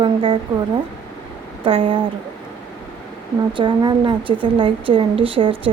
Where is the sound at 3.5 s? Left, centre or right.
Centre.